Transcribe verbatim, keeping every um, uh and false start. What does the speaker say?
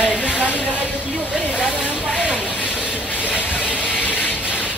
Ini selalu dalam YouTube ni, jarang nampak tu.